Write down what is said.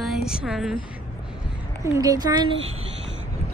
Guys, Grapevine.